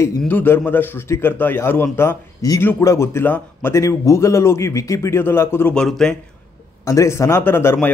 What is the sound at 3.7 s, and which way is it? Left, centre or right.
Speech, left.